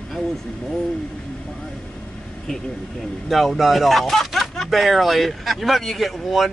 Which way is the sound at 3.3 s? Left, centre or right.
Centre.